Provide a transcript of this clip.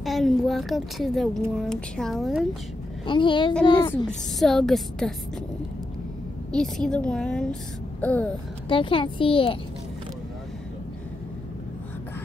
And welcome to the worm challenge. And here's And this is so disgusting. You see the worms? Ugh. They can't see it.